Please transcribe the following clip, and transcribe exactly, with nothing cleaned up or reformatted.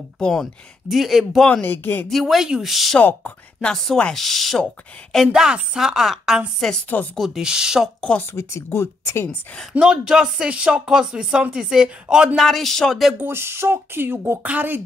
Born the uh, born again. The way you shock, now so I shock. And that's how our ancestors go. They shock us with the good things. Not just say shock us with something, say ordinary shock. They go shock you, you go carry.